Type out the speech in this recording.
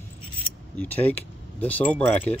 You take this little bracket.